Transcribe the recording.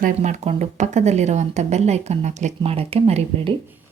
ಮಾಡಿಕೊಂಡು ಪಕ್ಕದಲ್ಲಿರುವಂಥ bell ಐಕನ್ನ click ಮಾಡೋಕ್ಕೆ ಮರಿಬೇಡಿ.